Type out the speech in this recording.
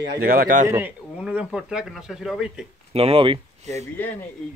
Llegar a carro. Viene uno de un four track, no sé si lo viste. No, no lo vi. Que viene y